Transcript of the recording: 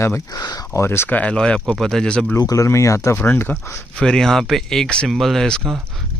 भाई। और इसका एलॉय आपको पता है जैसे ब्लू कलर में ही आता है फ्रंट का। फिर यहाँ पे एक सिंबल है इसका।